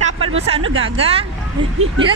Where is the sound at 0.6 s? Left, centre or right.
Right.